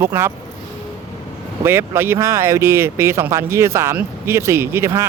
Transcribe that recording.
นะครับ เวฟ125 LED ปี 2023 24 25